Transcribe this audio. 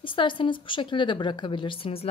İsterseniz bu şekilde de bırakabilirsiniz.